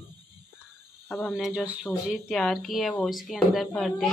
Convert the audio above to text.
अब हमने जो सूजी तैयार की है वो इसके अंदर भर दें।